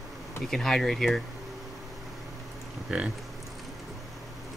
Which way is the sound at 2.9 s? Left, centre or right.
Centre.